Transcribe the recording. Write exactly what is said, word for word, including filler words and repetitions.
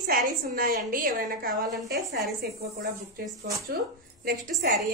శారీస్ ఉన్నాయండి. ఎవరైనా కావాలంటే శారీస్ ఎక్కువ కూడా బుక్ చేసుకోవచ్చు. నెక్స్ట్ శారీ.